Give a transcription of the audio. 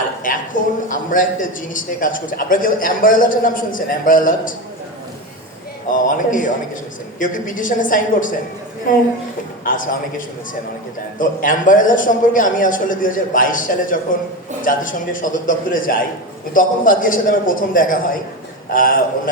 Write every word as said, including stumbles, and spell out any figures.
আর এখন আমরা একটা জিনিস নিয়ে কাজ করছি। আপনারা কেউ অ্যাম্বার অ্যালার্টের নাম শুনছেন? অ্যাম্বার অ্যালার্ট অনেকেই অনেকে শুনছেন। কেউ কি পিটিশনে সাইন করছেন? হ্যাঁ। আচ্ছা, অনেকে শুনেছেন, অনেকে জানেন। তো অ্যাম্বার অ্যালার্ট সম্পর্কে আমি আসলে দুই হাজার বাইশ সালে যখন জাতিসংঘের সদর দপ্তরে যাই, তখন ফাতিহার সাথে আমার প্রথম দেখা হয়। আহ,।